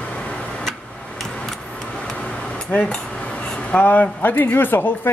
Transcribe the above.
Okay, I didn't use the whole thing.